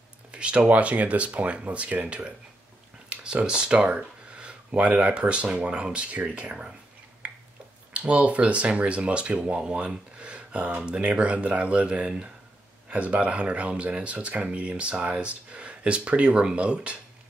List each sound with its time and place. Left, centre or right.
0.3 s speech: right
7.2 s finger snapping: centre
7.9 s speech: right